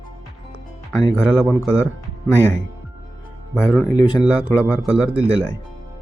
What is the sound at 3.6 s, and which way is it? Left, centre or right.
Speech, centre.